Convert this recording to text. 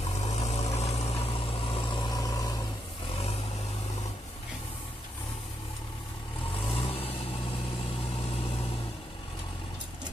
(no speech)